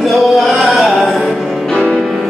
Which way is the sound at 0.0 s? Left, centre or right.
Centre.